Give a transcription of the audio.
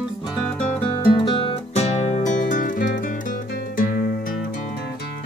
(no speech)